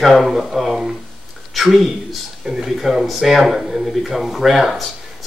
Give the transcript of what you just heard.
Become trees, and they become salmon, and they become grass.